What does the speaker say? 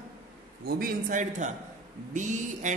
वो भी इनसाइड था। बी।